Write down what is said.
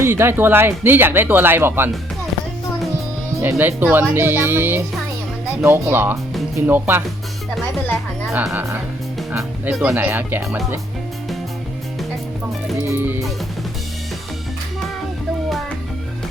ได้ตัวอะไร นี่อยากได้ตัวอะไรบอกก่อน อยากได้ตัวนี้ อยากได้ตัวนี้ แต่ว่าดูแล้วมันไม่ใช่อ่ะมันได้ นกเหรอมันคือนกป่ะ แต่ไม่เป็นไรค่ะน่ารัก อ่ะได้ตัวไหนอ่ะแกะมาสิ กระป๋องไป นี่ ได้ตัว